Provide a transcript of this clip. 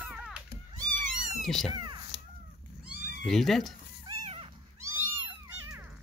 Wat is dat? Wil je dat?